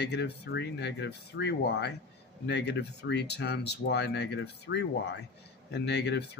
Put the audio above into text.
Negative 3, negative 3y, negative 3 times y, negative 3y, and negative 3.